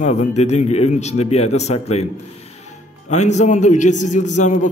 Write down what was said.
Alın. Dediğim gibi evin içinde bir yerde saklayın. Aynı zamanda ücretsiz yıldızname